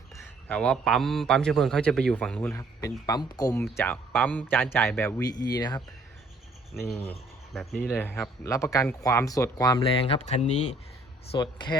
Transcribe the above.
แต่ว่าปั๊มเชื้อเพลิงเขาจะไปอยู่ฝั่งนู้นครับ เป็นปั๊มกลมจากปั๊มจานจ่ายแบบ VE นะครับ นี่แบบนี้เลยครับ รับประกันความสดความแรงครับคันนี้ สดแค่